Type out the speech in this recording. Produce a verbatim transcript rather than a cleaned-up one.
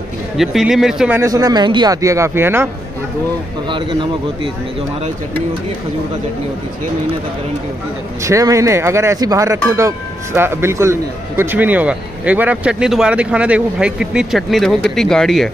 ये पीली मिर्च तो मैंने सुना महंगी आती है काफ़ी, है ना? ये दो प्रकार के नमक होती है इसमें। जो हमारा चटनी होती है खजूर का चटनी होती है, छः महीने तक गारंटी होती है चटनी। छः महीने अगर ऐसी बाहर रखूँ तो बिल्कुल कुछ भी नहीं होगा। एक बार आप चटनी दोबारा दिखाना, देखो भाई कितनी चटनी, देखो कितनी गाढ़ी है।